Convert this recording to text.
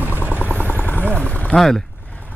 ആയല്ലേ?